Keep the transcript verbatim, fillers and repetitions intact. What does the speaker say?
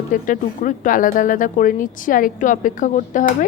প্রত্যেকটা টুকরো একটু আলাদা আলাদা করে নিচ্ছি, আর একটু অপেক্ষা করতে হবে।